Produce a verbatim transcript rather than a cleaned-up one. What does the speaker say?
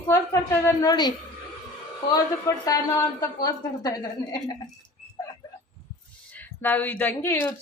Pose ಕೊಡ್ತಾ ಇದ್ದಾನೆ ನೋಡಿ, ಪೋಸ್ ಕೊಟ್ಟಾನೋ ಅಂತ ಪೋಸ್ ಕೊಡ್ತಾ ಇದ್ದಾನೆ. ನಾವು ಇದಂಗೆ.